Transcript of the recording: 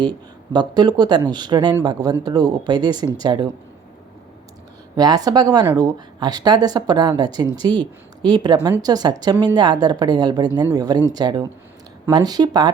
భక్తులకు తన ఇష్టుడైన భగవంతుడు ఉపదేశించాడు. వ్యాస భగవానుడు అష్టాదశ పురాణం రచించి ఈ ప్రపంచం సత్యం మీద ఆధారపడి నిలబడిందని వివరించాడు. మనిషి.